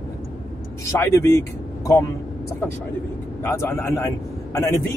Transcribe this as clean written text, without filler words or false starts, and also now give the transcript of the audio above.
Scheideweg kommen. Sagt man Scheideweg? Ja, also an eine